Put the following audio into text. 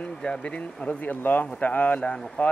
جابر رضي الله تعالى عنه.